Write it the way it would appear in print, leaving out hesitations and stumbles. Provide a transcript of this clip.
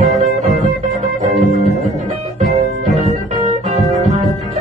(no speech)